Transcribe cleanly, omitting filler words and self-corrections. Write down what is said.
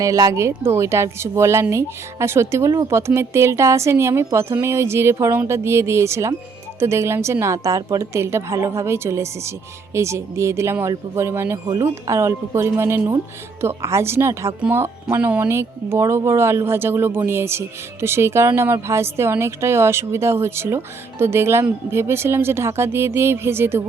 লাগে, তো ওইটা আর কিছু বলার নেই। আর সত্যি বলবো, প্রথমে তেলটা আসেনি, আমি প্রথমেই ওই জিরে ফোড়নটা দিয়ে দিয়েছিলাম। তো দেখলাম যে না, তারপরে তেলটা ভালোভাবেই চলে এসেছে। এই যে দিয়ে দিলাম অল্প পরিমাণে হলুদ আর অল্প পরিমাণে নুন। তো আজ না ঠাকুমা মানে অনেক বড় বড় আলু ভাজাগুলো বানিয়েছে, তো সেই কারণে আমার ভাজতে অনেকটাই অসুবিধা হচ্ছিলো। তো দেখলাম, ভেবেছিলাম যে ঢাকা দিয়ে দিয়েই ভেজে দেবো।